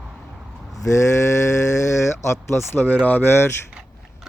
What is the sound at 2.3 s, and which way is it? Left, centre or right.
Speech, left.